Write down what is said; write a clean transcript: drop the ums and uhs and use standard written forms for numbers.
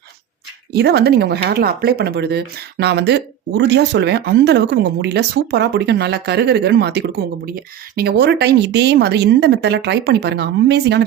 இதை வந்து நீங்கள் உங்கள் ஹேரில் அப்ளை பண்ணும்பொழுது நான் வந்து உறுதியாக சொல்லுவேன், அந்த அளவுக்கு உங்கள் முடியல சூப்பராக பிடிக்கும். நல்லா கருகருகருன்னு மாற்றி கொடுக்கும் உங்கள் முடியை. நீங்கள் ஒரு டைம் இதே மாதிரி இந்த மெத்தடில் ட்ரை பண்ணி பாருங்கள். அமேசிங்கான.